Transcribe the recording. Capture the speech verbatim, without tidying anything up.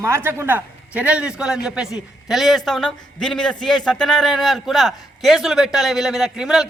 మార్చకుండా చర్యలు తీసుకోవాలని చెప్పేసి తెలియజేస్తా ఉన్నాం. దీని మీద సిఐ సత్యనారాయణ గారు కూడా కేసులు పెట్టాలి, వీళ్ళ మీద క్రిమినల్.